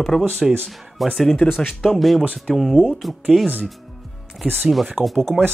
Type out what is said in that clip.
Para vocês, mas seria interessante também você ter um outro case que sim, vai ficar um pouco mais